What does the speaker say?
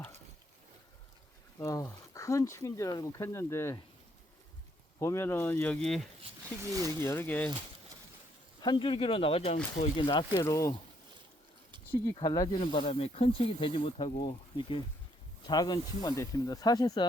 큰 칡인 줄 알고 켰는데 보면은 여기 칡이 이렇게 여러 개 한 줄기로 나가지 않고 이게 낱개로 칡이 갈라지는 바람에 큰 칡이 되지 못하고 이렇게 작은 칡만 됐습니다. 사실상.